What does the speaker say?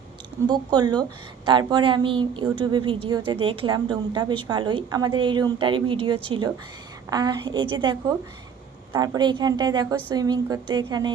বুক করলো। তারপরে আমি ইউটিউবে ভিডিওতে দেখলাম রুমটা বেশ ভালোই, আমাদের এই রুমটারই ভিডিও ছিল। আর এই যে দেখো, তারপরে এখানটায় দেখো সুইমিং করতে এখানে।